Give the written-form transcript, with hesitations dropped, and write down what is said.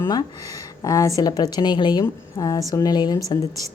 சில பிரச்சனைகளையும் சூழ்நிலைகளையும் சந்திச்சு.